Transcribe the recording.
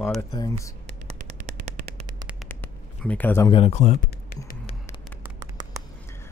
Lot of things because I'm gonna clip.